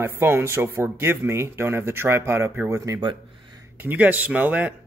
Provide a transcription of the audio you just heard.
My phone, so forgive me. Don't have the tripod up here with me, but can you guys smell that?